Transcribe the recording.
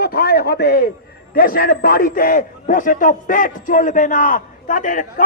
কোথায় হবে? দেশের বাড়িতে বসে তো পেট চলবে না, তাদের।